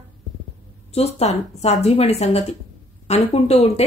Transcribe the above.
చూస్తాను సాధ్వీమణి సంగతి అనుకుంటూ ఉంటే.